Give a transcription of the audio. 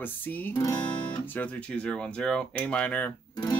With C, 0 3 2 0 1 0, A minor.